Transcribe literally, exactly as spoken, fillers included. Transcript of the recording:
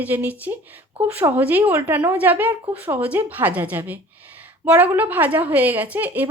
ভেজে নিচ্ছি। খুব সহজেই উল্টানোও যাবে আর খুব সহজে ভাজা যাবে। বড়াগুলো ভাজা হয়ে গেছে। এবার।